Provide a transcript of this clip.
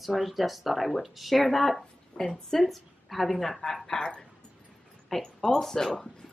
So I just thought I would share that. And since having that backpack, I also